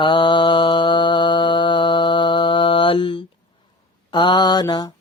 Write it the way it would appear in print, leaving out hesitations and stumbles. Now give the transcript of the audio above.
আল আনা।